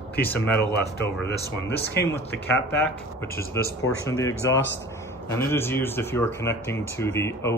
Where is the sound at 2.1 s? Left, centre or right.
Centre.